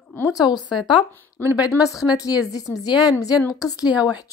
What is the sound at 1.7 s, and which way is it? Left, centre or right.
A woman's voice, left.